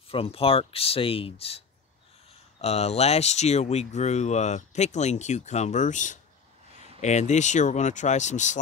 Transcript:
From Park Seeds. Last year we grew pickling cucumbers, and this year we're going to try some